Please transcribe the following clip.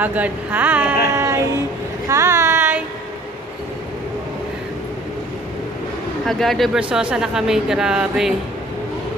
Agad. Hi! Hi! Hagardo Versoza na kami. Grabe.